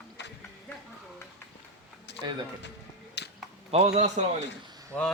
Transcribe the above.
এই দেখেন বাবা, আসসালামু আলাইকুম।